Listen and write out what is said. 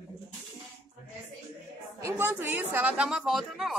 Enquanto isso, ela dá uma volta na loja.